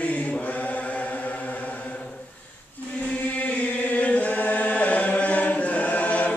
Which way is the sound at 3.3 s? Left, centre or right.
Left.